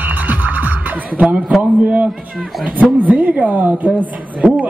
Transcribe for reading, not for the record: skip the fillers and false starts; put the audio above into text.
Damit kommen wir zum Sieger des U.